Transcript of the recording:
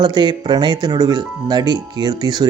നാളത്തെ പ്രണയത്തിനൊടുവിൽ നടി കീർത്തി.